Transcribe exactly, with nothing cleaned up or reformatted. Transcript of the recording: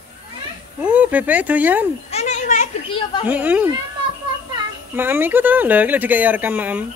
Uh, bebek doyan. Enak iwake gede ya, Pak. Heeh. Maem iku to. Lha iki lho dikai rekam maem.